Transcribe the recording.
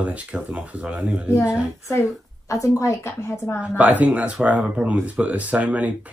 Well, then she killed them off as well anyway, didn't she? So I didn't quite get my head around that. But I think that's where I have a problem with this book. There's so many